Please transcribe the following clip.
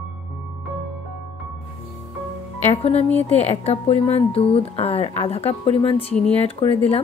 এখন আমি এতে 1 কাপ পরিমাণ দুধ আর আধা কাপ পরিমাণ চিনি অ্যাড করে দিলাম।